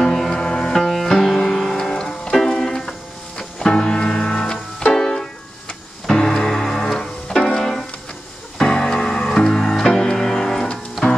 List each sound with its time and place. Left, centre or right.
0.0 s music: centre
0.7 s music: centre
8.5 s music: centre
11.0 s music: centre